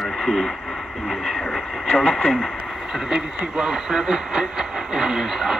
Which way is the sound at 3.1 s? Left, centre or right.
Centre.